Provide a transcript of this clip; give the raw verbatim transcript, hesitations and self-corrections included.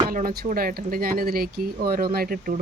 നല്ലോണം ചൂടായിട്ടുണ്ട്. ഞാനിതിലേക്ക് ഓരോന്നായിട്ട് ഇട്ട് കൊടുക്കും.